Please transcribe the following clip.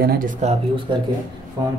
है जिसका आप यूज़ करके फ़ोन।